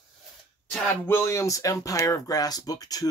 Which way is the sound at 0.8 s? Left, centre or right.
Left.